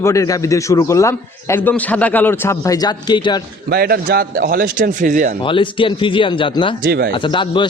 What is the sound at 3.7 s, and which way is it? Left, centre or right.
A man's voice, right.